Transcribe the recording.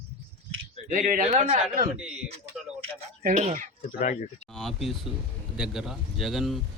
Office దగ్గర జగన్.